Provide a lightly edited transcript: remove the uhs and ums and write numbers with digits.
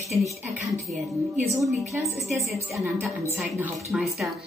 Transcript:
Möchte nicht erkannt werden. Ihr Sohn Niklas ist der selbsternannte Anzeigenhauptmeister.